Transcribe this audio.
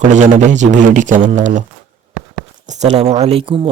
করে জানাবে যে ভিডিওটি কেমন লাগলো। আসসালামু আলাইকুম।